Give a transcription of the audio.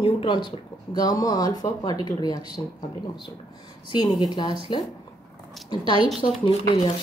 Neutrons இருக்கும். Gamma alpha particle reaction அப்படின்னு நம்ம சொல்கிறோம். சி, இன்னைக்கு கிளாஸில் types of nuclear reaction.